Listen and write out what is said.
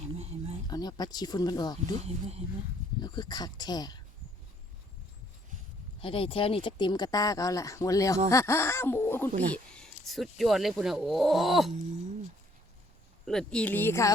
เห็นไหม เห็นไหม เอาเนี่ยปัดขี้ฝุ่นมันออกดู เห็นไหม เห็นไหม แล้วคือคักแท้ ให้ได้แถวนี้จักเต็มกะต่าก็เอาละ หมดแล้ว โอ้ย คุณพี่ สุดยอดเลยพุ่นน่ะ โอ้ เลิศอีหลีค่ะ